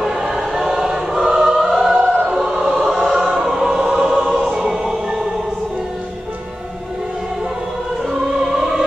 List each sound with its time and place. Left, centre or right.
0.2 s choir: centre
8.5 s opera: centre